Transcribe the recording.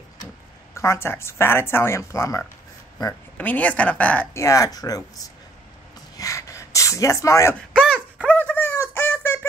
Contacts. Fat Italian plumber. I mean, he is kind of fat. Yeah, true. Yeah. Yes, Mario. Guys, come over to my house ASAP.